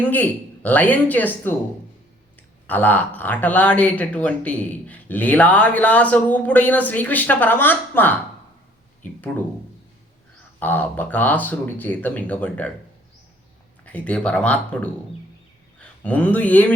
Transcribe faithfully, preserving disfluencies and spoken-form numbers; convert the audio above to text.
మింగి లయం చేస్తూ అలా ఆటలాడేటటువంటి లీలా విలాస రూపుడైన శ్రీకృష్ణ పరమాత్మ ఇప్పుడు ఆ బకాసురుడి చేత మింగబడ్డాడు. అయితే పరమాత్ముడు ముందు ఏమి